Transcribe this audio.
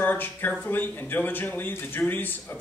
Carefully and diligently the duties of